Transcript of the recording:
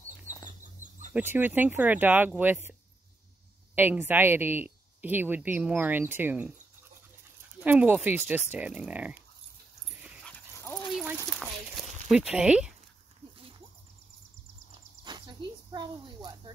Which you would think for a dog with anxiety, he would be more in tune. And Wolfie's just standing there. Oh, he wants to play. We play? We play. So he's probably, what,